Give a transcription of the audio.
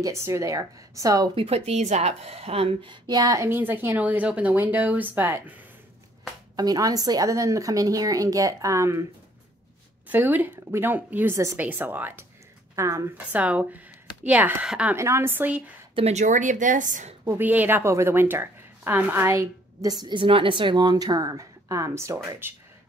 Gets through there. So we put these up. Yeah, it means I can't always open the windows, but I mean, honestly, other than to come in here and get food, we don't use this space a lot. So yeah, and honestly, the majority of this will be ate up over the winter. This is not necessarily long-term storage.